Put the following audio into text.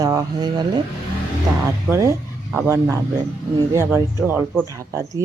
দেওয়া হয়ে গেলে তারপরে আবার নাড়বেন, নেড়ে আবার একটু অল্প ঢাকা দিয়ে।